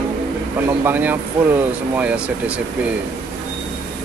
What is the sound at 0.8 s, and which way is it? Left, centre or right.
Speech, centre.